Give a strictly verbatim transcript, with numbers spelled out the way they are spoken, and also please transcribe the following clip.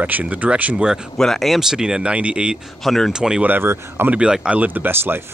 The direction where when I am sitting at ninety-eight, hundred twenty, whatever, I'm gonna be like, I lived the best life.